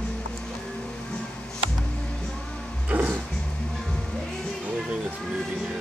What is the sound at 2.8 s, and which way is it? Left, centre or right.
Music, right.